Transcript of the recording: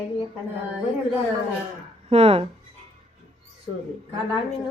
इकडं. हां. काल आम्ही.